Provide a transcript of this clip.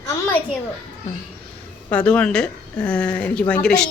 അമ്മ ചെയ്തു. അപ്പം അതുകൊണ്ട് എനിക്ക് ഭയങ്കര.